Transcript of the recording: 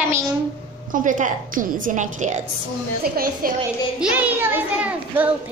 Pra mim completar 15, né, criança? Você conheceu ele? E aí, galera, voltei.